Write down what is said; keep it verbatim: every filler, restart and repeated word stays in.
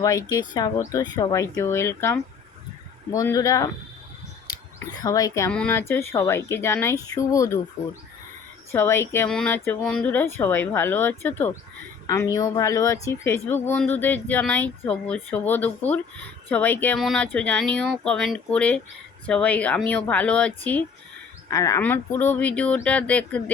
সবাইকে স্বাগত, সবাইকে welcome. বন্ধুরা, সবাই কেমন আছো? সবাইকে জানাই শুভ দুপুর। সবাই কেমন আছো বন্ধুরা? সবাই ভালো আছো তো? আমিও ভালো আছি। ফেসবুক বন্ধুদের জানাই শুভ শুভ দুপুর। সবাই কেমন আছো জানিও কমেন্ট করে। সবাই, আমিও ভালো আছি। আর আমার পুরো ভিডিওটা দেখ।